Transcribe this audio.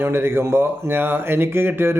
പറഞ്ഞുകൊണ്ടിരിക്കുമ്പോൾ എനിക്ക് കിട്ടിയൊരു.